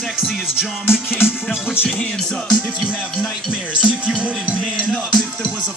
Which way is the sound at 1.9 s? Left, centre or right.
Centre.